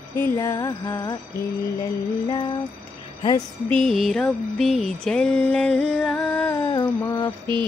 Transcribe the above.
इलाहा इल्लल्लाह, हस्बी रब्बी जल्लल्लाह, माफ़ी।